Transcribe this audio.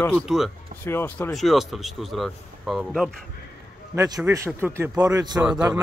Tu je. Svi ostali? Svi ostali su tu zdravi, hvala Bogu. Dobro. Neću više, tu ti je porodica, odagnaj.